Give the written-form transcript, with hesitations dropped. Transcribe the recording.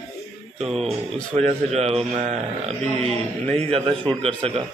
तो उस वजह से जो है वो मैं अभी नहीं ज़्यादा शूट कर सका।